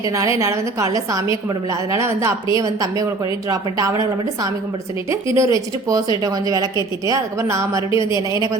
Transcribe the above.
என்னால் வந்து காலைல சாமியை கும்பிட முடியல. அதனால வந்து அப்படியே வந்து தம்பி அவங்களை கொண்டு ட்ராப் பண்ணிட்டு அவனுங்களை மட்டும் சாமி கும்பிட சொல்லிட்டு திருநூறு வச்சுட்டு போக சொல்லிட்டு கொஞ்சம் விளக்கேற்றிட்டு அதுக்கப்புறம் நான் மறுபடியும் வந்து எனக்கு.